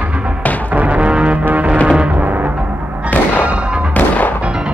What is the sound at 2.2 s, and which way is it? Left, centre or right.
Music, right.